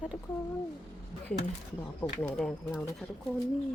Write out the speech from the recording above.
ทุกคนคือบ่อปลูกแหนแดงของเรานะคะ ทุกคนนี่